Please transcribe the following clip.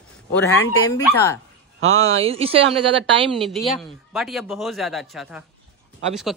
और हैंड टेम भी था। हाँ, इसे हमने ज्यादा टाइम नहीं दिया, बट ये बहुत ज्यादा अच्छा था। अब इसको।